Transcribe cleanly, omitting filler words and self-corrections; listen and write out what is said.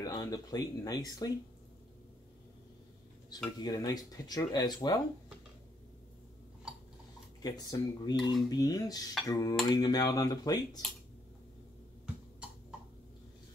On the plate nicely, so we can get a nice picture as well. Get some green beans, string them out on the plate.